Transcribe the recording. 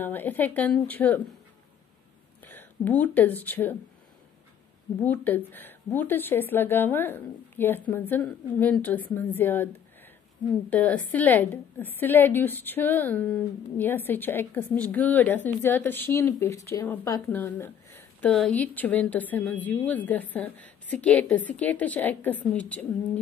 یِتھَے کٔنۍ چھِ بوٗٹٕز چھِ، بوٗٹٕز چھِ أسۍ لگاوان یَتھ منٛز، وِنٹرَس منٛز زیادٕ۔ تہٕ سِلیڈ یُس چھُ، یہِ ہسا چھِ اَکہِ قٕسمٕچ گٲڑۍ آسان، یُس زیادٕ تر شیٖنہٕ پیٚٹھۍ چھِ یِوان پَکناونہٕ۔ تہٕ یہِ تہِ چھُ وِنٹرسٕے منٛز یوٗز گژھان۔ سِکیٹٕز چھِ اَکہِ قٕسمٕچ۔